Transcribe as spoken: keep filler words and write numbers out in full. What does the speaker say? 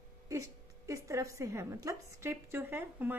इस इस तरफ से है, मतलब स्ट्रिप जो है हमारी।